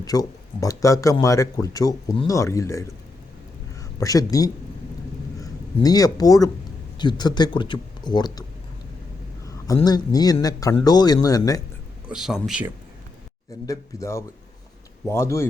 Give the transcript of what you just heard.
ഭർത്താക്കന്മാരെക്കുറിച്ചോ ഒന്നും അറിയില്ലായിരുന്നു. പക്ഷെ നീ എപ്പോഴും യുദ്ധത്തെക്കുറിച്ച് ഓർത്തു. അന്ന് നീ എന്നെ കണ്ടോ എന്ന് തന്നെ സംശയം. എന്റെ പിതാവ് വാധുവ.